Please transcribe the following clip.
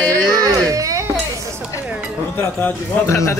Contratado de volta.